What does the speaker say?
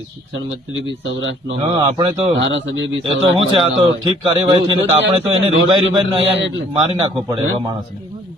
શિક્ષણ મંત્રી બી સૌરાષ્ટ્રનો હા, આપણે તો ધારાસભ્ય બી એ તો શું છે, આ તો ઠીક કાર્યવાહી થઈ ને તો આપણે તો એને રીબાઈ રીબાઈ અહીંયા મારી નાખવો પડે એવા માણસને.